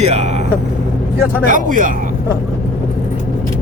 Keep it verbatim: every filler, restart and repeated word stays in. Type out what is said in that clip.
야. 기아 차네요. 깐부야.